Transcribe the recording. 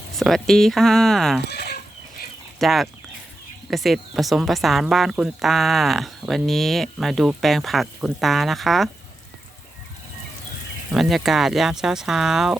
สวัสดีค่ะ จาก เกษตรผสมผสานบ้านคุณตา วันนี้มาดูแปลงผักคุณตานะคะ บรรยากาศยามเช้าๆ